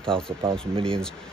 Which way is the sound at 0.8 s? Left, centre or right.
Centre.